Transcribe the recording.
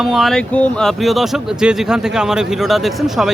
আসসালামু আলাইকুম প্রিয় দর্শক, যে যেখান থেকে আমার এই ভিডিওটা দেখছেন সবাই।